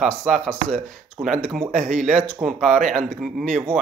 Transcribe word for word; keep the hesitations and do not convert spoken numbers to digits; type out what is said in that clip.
خاصة، خاص تكون عندك مؤهلات، تكون قاري، عندك niveau.